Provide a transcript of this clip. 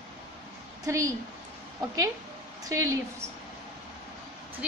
Three, okay, three leaves.